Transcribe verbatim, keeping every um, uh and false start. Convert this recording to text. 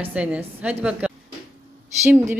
Hadi bakalım. Şimdi.